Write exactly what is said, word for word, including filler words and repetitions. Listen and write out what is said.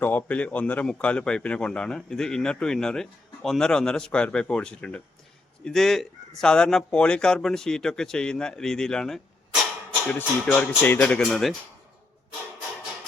ടോപ്പിൽ ഒന്നര മുക്കാൽ പൈപ്പിനെ കൊണ്ടാണ്. ഇത് inner to inner ഒന്നര ഒന്നര സ്ക്വയർ പൈപ്പ് ഓടിച്ചിട്ടുണ്ട്. ഇത് സാധാരണ പോളികാർബൺ ഷീറ്റൊക്കെ ചെയ്യുന്ന രീതിയിലാണ് ഈ ഒരു ഷീറ്റ് വർക്ക് ചെയ്തെടുക്കുന്നത്.